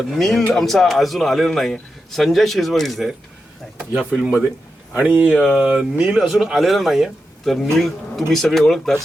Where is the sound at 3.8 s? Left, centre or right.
Centre.